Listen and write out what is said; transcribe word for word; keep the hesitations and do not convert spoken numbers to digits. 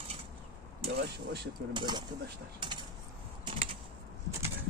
Yavaş yavaş yapıyorum böyle arkadaşlar.